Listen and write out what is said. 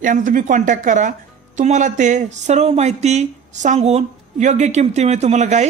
यांना तुम्ही कॉन्टॅक्ट करा. तुम्हाला ते सर्व माहिती सांगून योग्य किमतीमध्ये तुम्हाला गाई.